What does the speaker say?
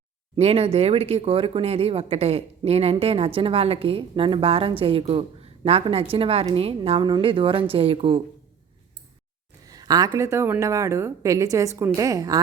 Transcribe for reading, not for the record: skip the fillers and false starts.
నేను దేవుడికి కోరుకునేది ఒక్కటే, నేనంటే నచ్చని వాళ్ళకి నన్ను భారం చేయకు, నాకు నచ్చిన వారిని నా నుండి దూరం చేయకు. ఆకలితో ఉన్నవాడు పెళ్లి చేసుకుంటే.